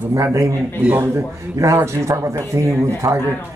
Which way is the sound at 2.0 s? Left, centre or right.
Right.